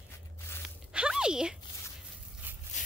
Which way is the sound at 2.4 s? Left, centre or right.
Centre.